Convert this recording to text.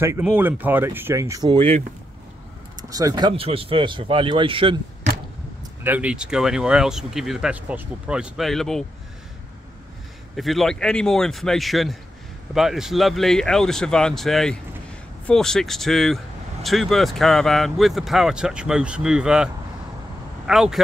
Take them all in part exchange for you. So come to us first for valuation. No need to go anywhere else. We'll give you the best possible price available. If you'd like any more information about this lovely Elddis Avante 462 two-berth caravan with the Power Touch Motor Mover, Alco